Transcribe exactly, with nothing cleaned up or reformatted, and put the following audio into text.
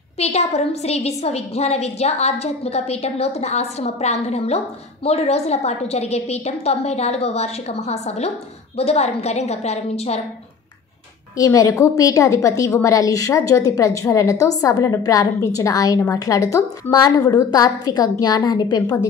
పీఠాపురం శ్రీ విశ్వ విజ్ఞాన విద్య ఆధ్యాత్మిక పీఠం నూతన ఆశ్రమ ప్రాంగణంలో మూడు రోజుల పాటు జరిగే పీఠం తొంభై నాలుగో వార్షిక మహాసభలు బుధవారం ఘనంగా ప్రారంభించారు. ఈ మేరకు పీఠాధిపతి ఉమర్ అలీషా జ్యోతి ప్రజ్వలనతో సభలను ప్రారంభించిన ఆయన మాట్లాడుతూ, మానవుడు తాత్విక జ్ఞానాన్ని పెంపొందించుకోవడానికి.